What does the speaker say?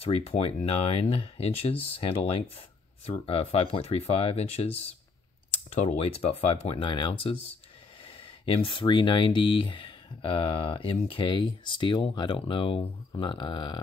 3.9 inches. Handle length, 5.35 inches. Total weight's about 5.9 ounces. M390 MK steel. I don't know. I'm not.